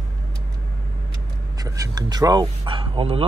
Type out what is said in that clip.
Traction control on and